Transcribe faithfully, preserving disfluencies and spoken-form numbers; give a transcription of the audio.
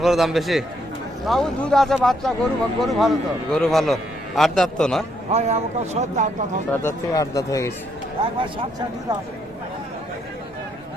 দাম বেশি? তাও দুধ আছে, বাচ্চা গরু, গরু ভালো তো। গরু ভালো। আট দাঁত তো না? হয়, আমাকে সব দাঁত দাঁত। চার দাঁত থেকে আট দাঁত হয়ে গেছে। একবার সাত সাত দুধ আছে।